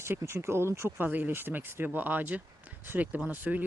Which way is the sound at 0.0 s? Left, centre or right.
Right.